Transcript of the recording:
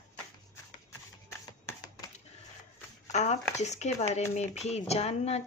आप जिसके बारे में भी जानना